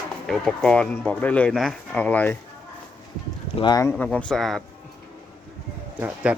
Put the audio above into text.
อุปกรณ์บอกได้เลยนะ เอาอะไร ล้างทำความสะอาด จะจัด